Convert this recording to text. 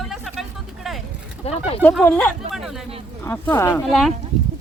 ते बोलले असं. मला.